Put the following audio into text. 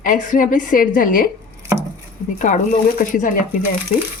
Ice cream आपली set झाली आहे. ती काढून बघूया कशी झाली आपली ती आईस्क्रीम.